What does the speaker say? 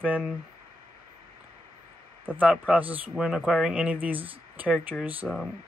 Been the thought process when acquiring any of these characters.